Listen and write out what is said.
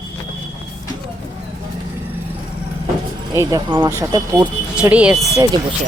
এই দেখো আমার সাথে ছেড়ে এসছে যে বসে।